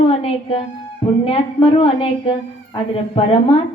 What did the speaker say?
ಅನೇಕ, ಪುಣ್ಯಾತ್ಮರು ಅನೇಕ, ಆದರೆ ಪರಮಾತ್ಮ.